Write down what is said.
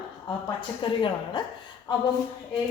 പച്ചക്കറികളാണ്. അപ്പം.